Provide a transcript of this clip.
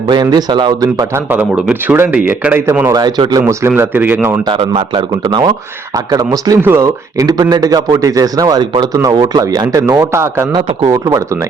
78, సలావుద్దీన్ పఠాన్ 13. మీరు చూడండి, ఎక్కడైతే మనం రాయచోట్ల ముస్లింలు అత్యధికంగా ఉంటారని మాట్లాడుకుంటున్నామో అక్కడ ముస్లింలు ఇండిపెండెంట్ గా పోటీ చేసినా వారికి పడుతున్న ఓట్లు అవి, అంటే నోటా కన్నా తక్కువ ఓట్లు పడుతున్నాయి.